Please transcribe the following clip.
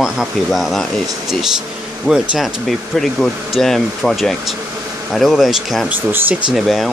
Quite happy about that. It's worked out to be a pretty good project. I had all those caps, they were sitting about.